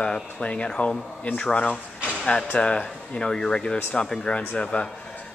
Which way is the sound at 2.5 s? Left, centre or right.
Left.